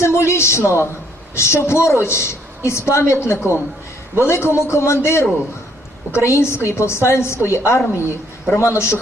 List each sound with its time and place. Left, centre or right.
0.0 s a man's voice: left